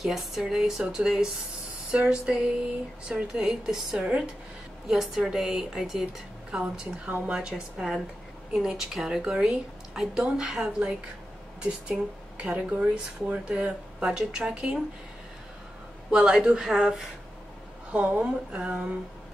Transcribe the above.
Yesterday, so today is Thursday the 3rd. Yesterday I did counting how much I spent in each category. I don't have like distinct categories for the budget tracking. Well, I do have home,